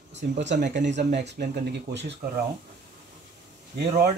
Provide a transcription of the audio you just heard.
Simple सा mechanism मैं explain करने की कोशिश कर रहा हूँ। ये रॉड।